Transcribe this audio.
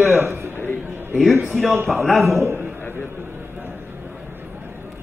Et Upsilon par l'Avron.